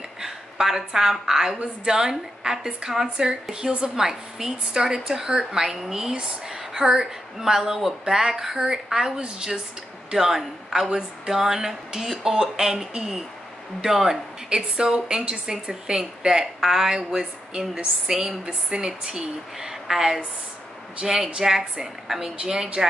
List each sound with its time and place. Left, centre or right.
0.2 s a woman's voice: centre
14.5 s speech: right
17.1 s speech: right
22.4 s speech: centre